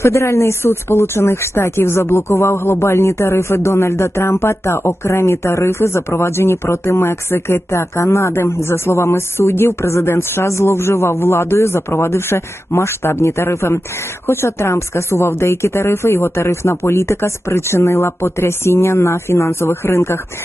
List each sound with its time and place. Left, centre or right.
0.0 s speech: left